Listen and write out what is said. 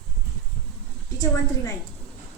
Teacher, 139.